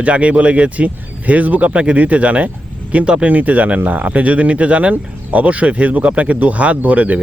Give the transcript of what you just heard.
যে আগেই বলে গেছি, ফেসবুক আপনাকে দিতে জানে, কিন্তু আপনি নিতে জানেন না। আপনি যদি নিতে জানেন, অবশ্যই ফেসবুক আপনাকে দু হাত ভরে দেবে।